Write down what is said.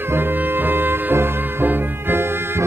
(no speech)